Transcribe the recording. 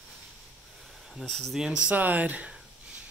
And this is the inside.